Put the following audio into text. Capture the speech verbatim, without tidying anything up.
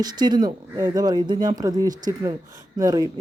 പ്രതീക്ഷിച്ചിരുന്നു. ഏതാ പറയുക, ഇത് ഞാൻ പ്രതീക്ഷിച്ചിരുന്നു എന്ന് പറയും.